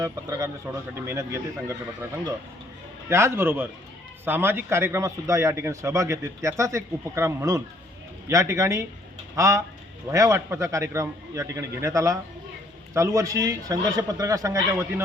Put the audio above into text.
पत्रकारांच्या सोडवण्यासाठी मेहनत घेते संघर्ष पत्रकार संघ. त्याचबरोबर सामाजिक कार्यक्रमात सुद्धा या ठिकाणी सहभाग घेते. त्याचाच एक उपक्रम म्हणून या ठिकाणी हा वह्या वाटपाचा कार्यक्रम या ठिकाणी घेण्यात आला. चालू वर्षी संघर्ष पत्रकार संघाच्या वतीनं.